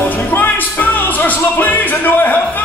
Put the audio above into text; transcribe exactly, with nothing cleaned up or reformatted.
Crying spells, Ursula, please, and do I help them?